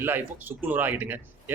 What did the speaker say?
லைஃபும் சுக்குநூறாக ஆகிட்டுங்க.